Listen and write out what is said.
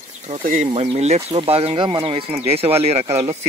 తర్వాత ఈ మిల్లెట్స్లో భాగంగా మనం వేసిన దేశవాళీ రకాలలో.